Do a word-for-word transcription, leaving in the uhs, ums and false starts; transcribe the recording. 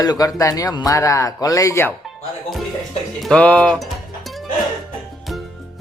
ચાલુ કરતા નહીં હો, મારા કોલેજ જાવ. મારે કોપીરાઇટ છે. તો.